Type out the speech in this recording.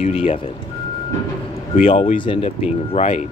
Beauty of it. We always end up being right.